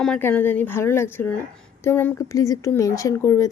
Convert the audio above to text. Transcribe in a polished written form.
আমার কেন জানি ভালো লাগছিল না। তোমরা আমাকে প্লিজ একটু মেনশন করবে।